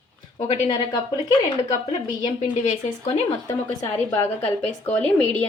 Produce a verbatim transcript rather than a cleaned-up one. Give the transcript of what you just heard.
ఒకటిన్నర కప్పులకి రెండు కప్పుల బియ్యం పిండి వేసేసుకొని మొత్తం ఒకసారి బాగా కలిపేసుకోవాలి. మీడియం.